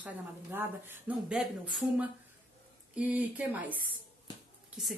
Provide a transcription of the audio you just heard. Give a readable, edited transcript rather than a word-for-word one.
Sai na madrugada, não bebe, não fuma. E que mais? Que você